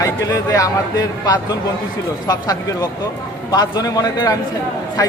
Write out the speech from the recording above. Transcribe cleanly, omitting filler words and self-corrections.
সাইকেলে যে আমাদের পাঁচজন বন্ধু ছিল, সব সাকিবের ভক্ত, পাঁচজনে মনে করে আমি।